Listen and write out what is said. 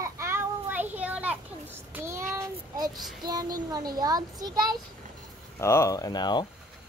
Owl right here that can stand. It's standing on a log. See, guys? Oh, an owl?